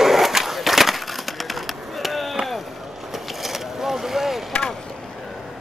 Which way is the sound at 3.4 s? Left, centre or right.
Centre.